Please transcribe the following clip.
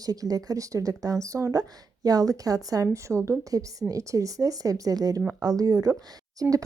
Şekilde karıştırdıktan sonra yağlı kağıt sermiş olduğum tepsinin içerisine sebzelerimi alıyorum. Şimdi